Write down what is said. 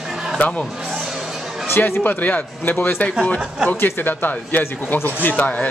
Da, mă. Și ia zi, Pătră, ia, ne povesteai cu o chestie de-a ta, ia zi, cu conjunctivita aia, ia.